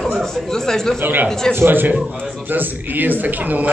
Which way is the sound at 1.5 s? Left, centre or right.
Right.